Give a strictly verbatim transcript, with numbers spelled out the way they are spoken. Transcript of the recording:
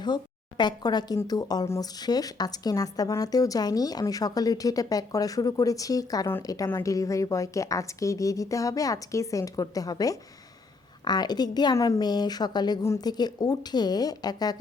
হোক, প্যাক করা কিন্তু অলমোস্ট শেষ। আজকে নাস্তা বানাতেও যাইনি, আমি সকালে উঠে এটা প্যাক করা শুরু করেছি, কারণ এটা আমার ডেলিভারি বয়কে আজকেই দিয়ে দিতে হবে, আজকেই সেন্ড করতে হবে। আর এদিক দিয়ে আমার মেয়ে সকালে ঘুম থেকে উঠে একা একা।